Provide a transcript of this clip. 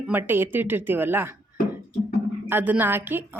ಮೊಟ್ಟೆ ಎತ್ತಿಟ್ಟಿರ್ತೀವಲ್ಲ, ಅದನ್ನು ಹಾಕಿ.